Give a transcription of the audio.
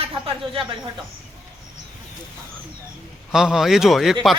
માથા પર જોજે, આ બાજુ હટો. હા, એ જો એક.